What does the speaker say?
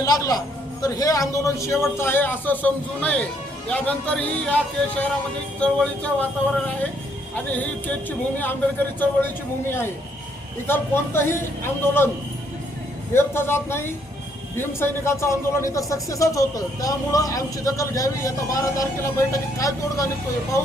लागला तर हे आंदोलन शेवटचं आहे असं समजू नये. यानंतरही या केज शहरामध्ये चळवळीचं वातावरण आहे आणि ही केजची भूमी आंबेडकरी चळवळीची भूमी आहे. इथं कोणतंही आंदोलन व्यर्थ जात नाही. भीमसैनिकाचं आंदोलन इथं सक्सेसच होतं. त्यामुळं आमची दखल घ्यावी. आता 12 तारखेला बैठकीत काय तोडगा निघतो हे पाहू.